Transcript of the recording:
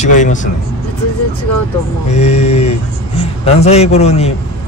違いますね。全然違うと思う。へえ。何歳頃に？